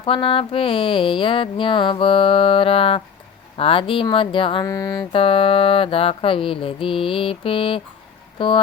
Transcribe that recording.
आपणापे यज्ञ बरा. आदि मध्य अंत दाखविले दीपे तो.